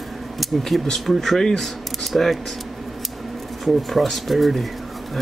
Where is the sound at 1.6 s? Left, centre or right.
Centre.